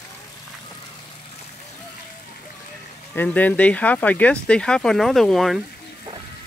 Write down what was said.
And then they have, I guess they have another one.